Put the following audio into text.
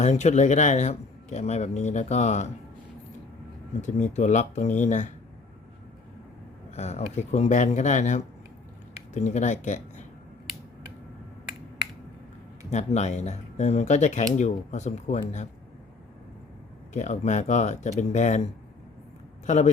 ทั้งชุดเลยก็ได้นะครับ แกะมาแบบนี้แล้วก็ มันจะมีตัวล็อกตรงนี้นะ เอาไขควงแบนก็ได้นะครับ ตัวนี้ก็ได้แกะ งัดหน่อยนะแต่มันก็จะแข็งอยู่พอสมควรนะครับ แกะออกมาก็จะเป็นแบน ถ้าเราไป